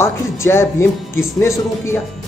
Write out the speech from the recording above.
आखिर जय भीम किसने शुरू किया?